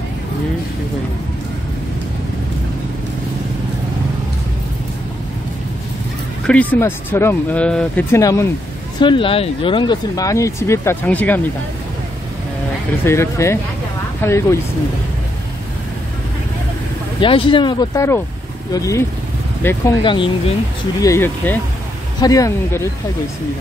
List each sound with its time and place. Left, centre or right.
6.4 s speech: centre
13.0 s speech: centre
17.2 s speech: left